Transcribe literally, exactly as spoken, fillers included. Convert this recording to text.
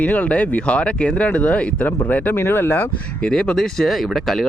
മീനുകളുടെ വിഹാര കേന്ദ്രമാണിത്. ഇത്തരം പ്രിഡേറ്റർ മീനുകളെല്ലാം ഇരയെ പ്രതീക്ഷിച്ച് ഇവിടെ കല്ലുകൾ.